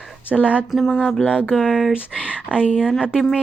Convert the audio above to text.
Sa lahat ng mga vloggers. Ayan, Ate May.